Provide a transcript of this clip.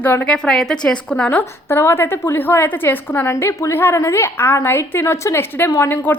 దొండకాయ ఫ్రై అయితే చేసుకున్నాను. తర్వాత అయితే పులిహోర అయితే చేసుకున్నానండి. పులిహోర అనేది ఆ నైట్ తినొచ్చు, next day morning కూడా.